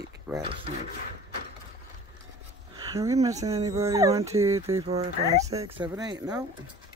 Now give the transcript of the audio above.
Rattlesnake. Are we missing anybody? 1, 2, 3, 4, 5, 6, 7, 8. Nope.